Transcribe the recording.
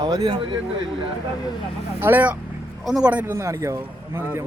അവധി അളയോ ഒന്ന് കുടഞ്ഞിട്ടൊന്ന് കാണിക്കാവോ? ഒന്ന് കാണിക്കാമോ?